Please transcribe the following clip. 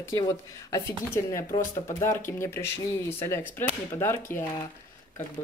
Такие вот офигительные просто подарки мне пришли с Алиэкспресс, не подарки, а как бы.